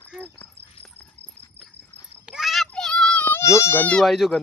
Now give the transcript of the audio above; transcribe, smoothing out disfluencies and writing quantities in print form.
જો ગંદુ આવી, જો.